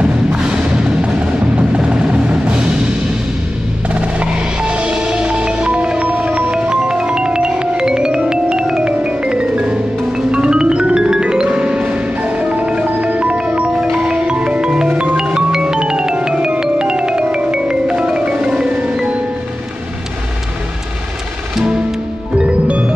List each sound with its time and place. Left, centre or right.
0.0 s music: right
3.9 s percussion: right
10.3 s music: centre
12.8 s marimba: right; by 14.9 s centre
15.1 s music: centre
22.4 s music: right